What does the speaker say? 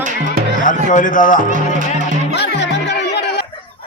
हलकेवाले दादा.